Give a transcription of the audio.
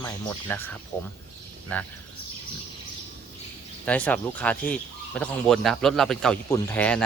ใหม่หมดนะครับผม นะ แต่สำหรับลูกค้าที่ไม่ต้องกังวลนะครับรถเราเป็นเก่าญี่ปุ่นแท้นะ